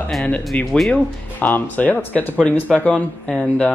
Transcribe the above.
And the wheel. So yeah, let's get to putting this back on and